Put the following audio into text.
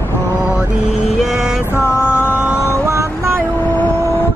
어디에서 왔나요?